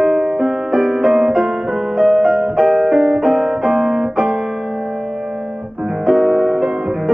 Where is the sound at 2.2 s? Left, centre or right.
Centre.